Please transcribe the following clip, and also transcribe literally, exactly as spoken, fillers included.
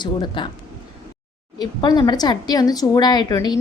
കൊടുക്കാം. ഇപ്പോൾ നമ്മുടെ ചട്ടി ഒന്ന് ചൂടായിട്ടുണ്ട്.